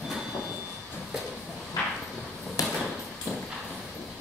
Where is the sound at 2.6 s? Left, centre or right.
Left.